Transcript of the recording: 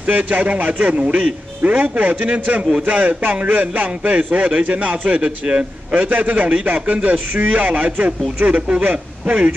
这些交通来做努力。如果今天政府在放任浪费所有的一些纳税的钱，而在这种离岛跟着需要来做补助的部分不予。